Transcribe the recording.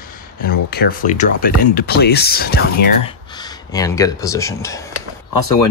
And we'll carefully drop it into place down here and get it positioned. Also, when